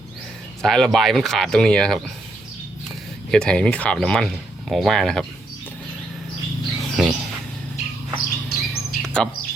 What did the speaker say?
สายระบายมันขาดตรงนี้นะครับ เหตุให้มีขาบน้ำมันออกมานะครับ นี่ กับ